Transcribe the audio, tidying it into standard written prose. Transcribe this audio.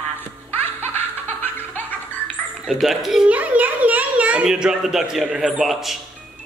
A ducky? No, no, no, no. I'm going to drop the ducky on her head, watch.